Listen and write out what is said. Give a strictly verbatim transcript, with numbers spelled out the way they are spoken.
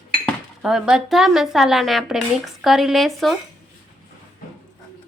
હવે બધા મસાલાને આપણે મિક્સ કરી લેશું.